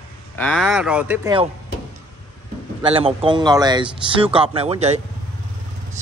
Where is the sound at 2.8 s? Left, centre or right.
Centre.